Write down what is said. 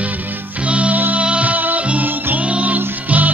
Славу Господу.